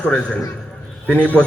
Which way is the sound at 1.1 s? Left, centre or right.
Left.